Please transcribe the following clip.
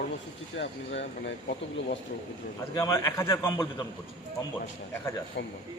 কর্মসূচিতে আপনারা মানে কতগুলো বস্ত্র বিতরণ? আজকে আমরা 1000 কম্বল বিতরণ করছি, কম্বল 1000 কম্বল।